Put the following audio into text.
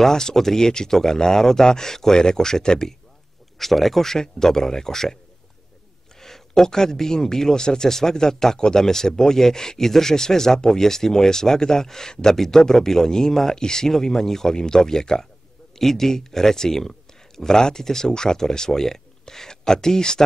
Glas od riječi toga naroda koje rekoše tebi. Što rekoše, dobro rekoše. O kad bi im bilo srce svagda tako da me se boje i drže sve zapovijesti moje svagda, da bi dobro bilo njima i sinovima njihovim dovijeka. Idi, reci im, vratite se u šatore svoje. A ti.